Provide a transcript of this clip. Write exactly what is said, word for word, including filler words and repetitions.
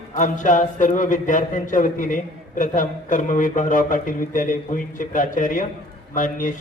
आमच्या सर्व विद्यार्थ्यांच्या वतीने प्रथम कर्मवीर भाऊराव पाटील विद्यालय भुईंजचे प्राचार्य माननीय.